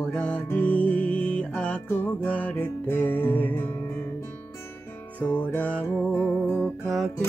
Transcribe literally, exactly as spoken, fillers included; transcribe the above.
に憧れて空を駆け。